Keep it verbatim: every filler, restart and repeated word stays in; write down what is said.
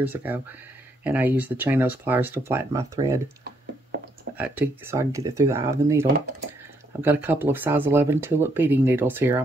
Years ago, and I used the chain nose pliers to flatten my thread uh, to, so I can get it through the eye of the needle. I've got a couple of size eleven tulip beading needles here.